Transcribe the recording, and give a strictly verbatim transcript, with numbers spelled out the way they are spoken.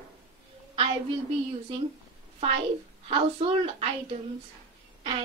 I will be using five household items.